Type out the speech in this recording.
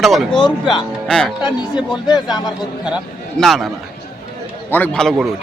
বলেন। গরুটা হ্যাঁ। একটা নিজে বলবে যে আমার গরু খারাপ। না না না, অনেক ভালো গরু।